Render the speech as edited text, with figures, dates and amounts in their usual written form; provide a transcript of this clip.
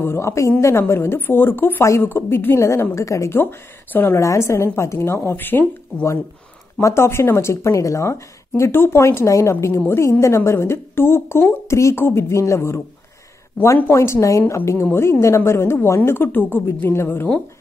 வரும். அப்போ இந்த நம்பர் வந்து 4க்கும் 5க்கும் பிட்வீனில் தான் நமக்கு கிடைக்கும். ஸோ நம்மளோட ஆன்சர் என்னன்னு பார்த்தீங்கன்னா ஆப்ஷன் 1. மற்ற ஆப்ஷன் நம்ம செக் பண்ணிடலாம். இங்கே 2.9 அப்படிங்கும்போது இந்த நம்பர் வந்து 2க்கும் 3க்கும் பிட்வீனில் வரும். 1.9 அப்படிங்கும்போது இந்த நம்பர் வந்து 1க்கும் 2க்கும் பிட்வீனில் வரும்.